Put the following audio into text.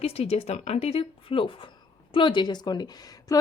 Stitch చేస్తాం. అంటే ఇది క్లోజ్ చేసేసుకోండి. క్లోజ్.